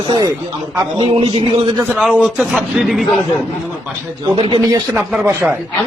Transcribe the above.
আপনি উনি ডিগ্রি কলেজে আছেন আর ও হচ্ছে ছাত্রী ডিগ্রি কলেজে, ওদেরকে নিয়ে এসেছেন আপনার বাসায়।